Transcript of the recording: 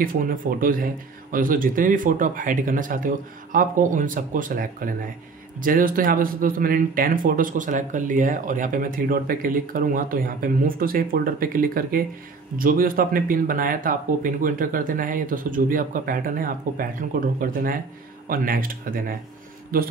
Phone में photos है और दोस्तों जितने भी फ़ोटो आप हाइड करना चाहते हो आपको उन सबको सेलेक्ट कर लेना है। जैसे दोस्तों यहाँ पर दोस्तों मैंने इन 10 फ़ोटोज़ को सेलेक्ट कर लिया है और यहाँ पे मैं 3 डॉट पे क्लिक करूँगा तो यहाँ पे move to save folder पे क्लिक करके जो भी दोस्तों आपने पिन बनाया था आपको पिन को एंटर कर देना है। या दोस्तों जो भी आपका पैटर्न है आपको पैटर्न को ड्रॉ कर देना है और नेक्स्ट कर देना है। दोस्तों।